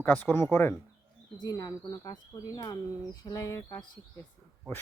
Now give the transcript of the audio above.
কাজকর্ম করেন? জি না, আমি কোনো কাজ করি না, আমি সেলাইয়ের কাজ শিখতেছি। ও।